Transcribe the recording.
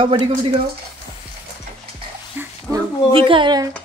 बड़ी को भी दिखाओ। दिखा रहा है।